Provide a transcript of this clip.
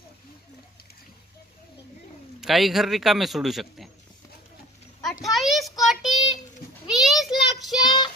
काही घर रिकामे सोडू शकते. 28 कोटी 20 लक्ष.